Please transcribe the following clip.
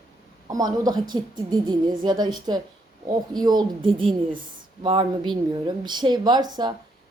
Aman o da hak etti dediğiniz ya da işte oh iyi oldu dediğiniz var mı bilmiyorum. Bir şey varsa.